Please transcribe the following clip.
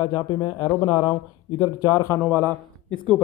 जहाँ पे मैं एरो बना रहा हूँ, इधर 4 खानों वाला, इसके ऊपर।